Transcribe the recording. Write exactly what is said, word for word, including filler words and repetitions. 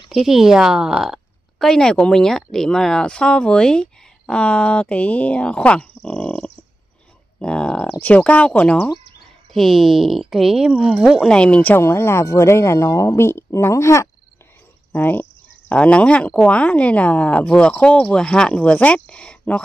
Thế thì uh, cây này của mình á, để mà so với uh, cái khoảng uh, chiều cao của nó thì cái vụ này mình trồng á là vừa đây là nó bị nắng hạn. Đấy, uh, nắng hạn quá nên là vừa khô vừa hạn vừa rét, nó.